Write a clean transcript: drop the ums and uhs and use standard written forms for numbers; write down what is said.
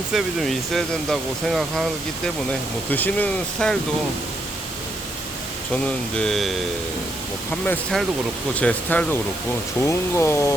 컨셉이 좀 있어야 된다고 생각하기 때문에 뭐 드시는 스타일도 저는 이제 뭐 판매 스타일도 그렇고 제 스타일도 그렇고 좋은 거.